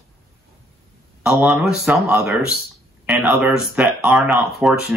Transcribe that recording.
Along with some others, and others that are not fortunate.